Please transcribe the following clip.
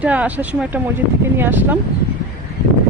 এটা আসার সময় একটা মসজিদ থেকে নিয়ে আসলাম।